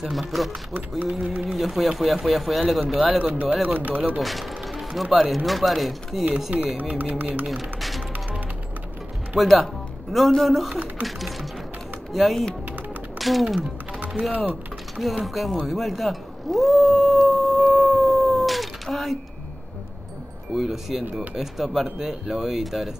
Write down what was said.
Es más pro. Uy, uy, uy, uy, uy, ya fue, ya fue, ya fue, ya fue. Dale con todo, dale con todo, dale con todo, loco. No pares, no pares. Sigue, sigue. Bien, bien, bien, bien. Vuelta. No, no, no. Y ahí. ¡Pum! Cuidado, cuidado que nos caemos. Y vuelta. ¡Ay! Uy, lo siento. Esta parte la voy a editar.